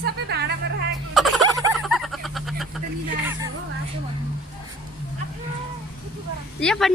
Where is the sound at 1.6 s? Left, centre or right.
Centre.